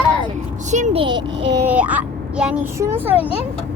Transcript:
Şimdi yani şunu söyleyeyim.